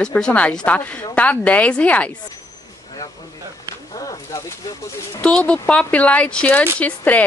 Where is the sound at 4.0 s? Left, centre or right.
Left.